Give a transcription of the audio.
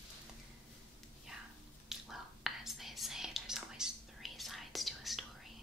Yeah. Well, as they say, there's always three sides to a story.